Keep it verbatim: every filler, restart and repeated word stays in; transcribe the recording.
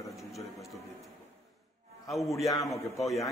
Raggiungere questo obiettivo. Auguriamo che poi anche